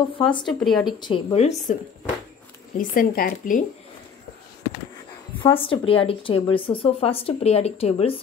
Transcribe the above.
First periodic tables, listen carefully. First periodic tables. So first periodic tables.